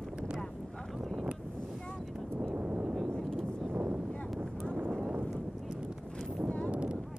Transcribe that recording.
Yeah.